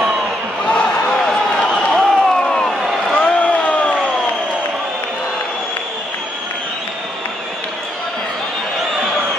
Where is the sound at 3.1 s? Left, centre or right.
Left.